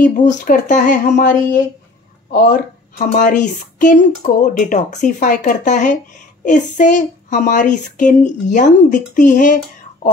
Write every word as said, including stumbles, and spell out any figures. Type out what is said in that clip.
Boost करता है हमारी ये, और हमारी स्किन को डिटॉक्सीफाई करता है। इससे हमारी स्किन यंग दिखती है।